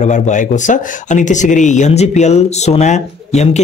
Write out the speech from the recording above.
कारोबार भएको छ। अनि त्यसै गरी एनजिपिएल, सोना, एमके।